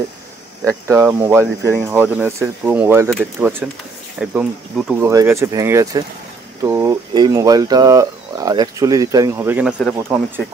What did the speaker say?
একটা mobile repairing হওয়ার জন্য এসেছে। পুরো মোবাইলটা দেখতে পাচ্ছেন একদম দু টুকরো হয়ে গেছে, ভেঙে গেছে। তো এই মোবাইলটা অ্যাকচুয়ালি রিপেয়ারিং হবে কিনা সেটা প্রথম আমি চেক।